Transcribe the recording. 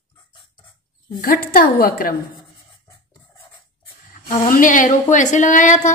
घटता हुआ क्रम। अब हमने एरो को ऐसे लगाया था।